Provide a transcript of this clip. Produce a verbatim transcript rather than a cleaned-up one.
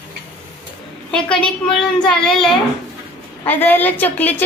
हे कणिक मळून झालेलं आहे. आता याला चकलीचे.